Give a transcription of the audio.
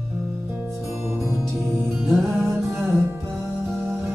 För dina läppar.